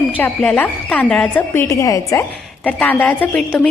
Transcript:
चमचे आपल्याला तांदळाचं पीठ घ्यायचं आहे. तर तांदळाचं पीठ तुम्ही